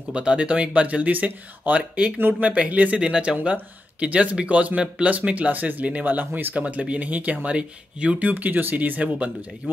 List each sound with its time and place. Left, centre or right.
0.1 s speech: centre
2.1 s speech: right
2.5 s speech: right